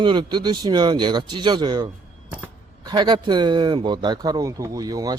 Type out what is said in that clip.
손으로 뜯으시면 얘가 찢어져요. 칼 같은 뭐 날카로운 도구 이용하시면.